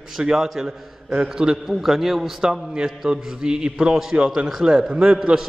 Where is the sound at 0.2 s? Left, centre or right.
Right; by 2.3 s centre.